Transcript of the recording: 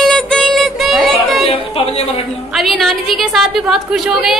अब ये नानी जी के साथ भी बहुत खुश हो गए।